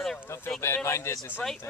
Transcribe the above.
Don't feel bad. Mine did the same thing.